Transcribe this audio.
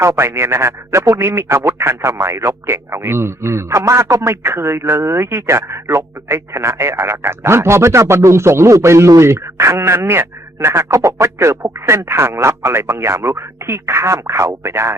เข้าไปเนี่ยนะฮะแล้วพวกนี้มีอาวุธทันสมัยรบเก่งเอางี้ พม่าก็ไม่เคยเลยที่จะรบไอ้ชนะไอ้อารักันได้ นั้นพอพระเจ้าประดุงส่งลูกไปลุย ครั้งนั้นเนี่ยนะฮะเขาบอกว่าเจอพวกเส้นทางลับอะไรบางอย่างไม่รู้ที่ข้ามเขาไปได้